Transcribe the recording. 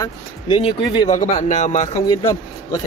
Nếu như quý vị và các bạn nào mà không yên tâm có thể.